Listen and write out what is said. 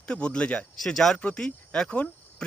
বদলে যায়। সে যার প্রতি এখন।